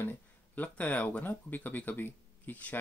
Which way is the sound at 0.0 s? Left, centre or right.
Left.